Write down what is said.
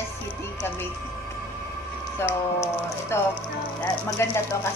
City, Cavite. So, ito, maganda to kasi.